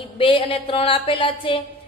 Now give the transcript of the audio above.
2 અને 3 આપેલા છે.